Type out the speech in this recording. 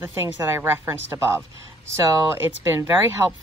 The things that I referenced above. So it's been very helpful.